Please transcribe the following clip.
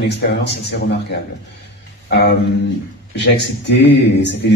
Expérience assez remarquable. J'ai accepté et ça fait